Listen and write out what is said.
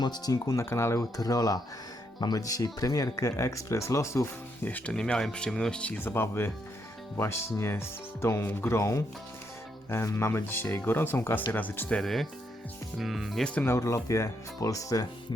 Odcinku na kanale Trolla. Mamy dzisiaj premierkę Ekspres Losów. Jeszcze nie miałem przyjemności zabawy właśnie z tą grą. Mamy dzisiaj gorącą kasę razy 4. Jestem na urlopie w Polsce.